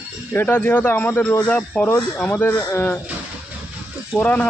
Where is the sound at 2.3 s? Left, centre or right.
Left.